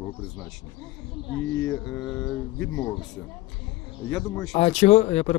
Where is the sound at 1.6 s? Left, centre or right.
Centre.